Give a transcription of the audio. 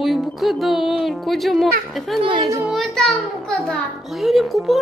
Boyu bu kadar kocaman. Efendim anneciğim? Oradan bu kadar. Ay annem kopar.